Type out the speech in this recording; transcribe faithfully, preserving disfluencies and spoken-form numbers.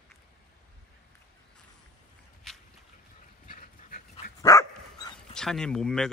찬이 몸매가.